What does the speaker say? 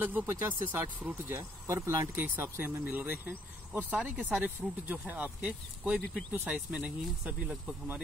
लगभग 50 से 60 फ्रूट जो है पर प्लांट के हिसाब से हमें मिल रहे हैं और सारे के सारे फ्रूट जो है आपके कोई भी पिट्टू साइज में नहीं है, सभी लगभग हमारे।